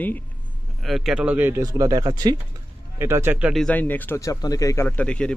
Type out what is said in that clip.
ক্যাটালগে এই ড্রেসগুলো দেখাচ্ছি। এটা হচ্ছে একটা ডিজাইন। নেক্সট হচ্ছে আপনাদেরকে এই কালারটা দেখিয়ে দিব।